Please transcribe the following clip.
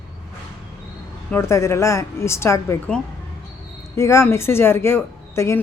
ನೋಡ್ತಾ ಇದ್ದೀರಲ್ಲ, ಇಷ್ಟಾಗಬೇಕು. ಈಗ ಮಿಕ್ಸಿ ಜಾರ್ಗೆ ತೆಂಗಿನ.